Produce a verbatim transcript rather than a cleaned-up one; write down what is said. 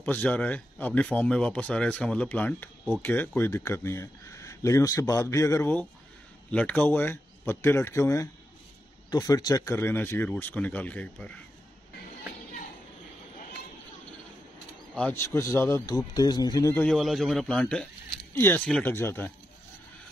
वापस जा रहा है, अपनी फॉर्म में वापस आ रहा है, इसका मतलब प्लांट ओके है, कोई दिक्कत नहीं है। लेकिन उसके बाद भी अगर वो लटका हुआ है, पत्ते लटके हुए हैं, तो फिर चेक कर लेना चाहिए रूट्स को निकाल के एक बार। आज कुछ ज़्यादा धूप तेज़ नहीं थी, नहीं तो ये वाला जो मेरा प्लांट है ये ऐसे ही लटक जाता है।